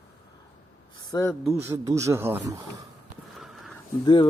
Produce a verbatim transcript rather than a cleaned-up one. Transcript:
Все дуже-дуже гарно. Дивимося.